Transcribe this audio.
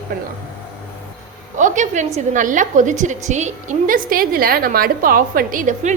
பண்ணலாம். Okay friends, இது நல்லா கொதிச்சிருச்சு. இந்த ஸ்டேஜில் நம்ம அடுப்பை ஆஃப் பண்ணிட்டு இதை.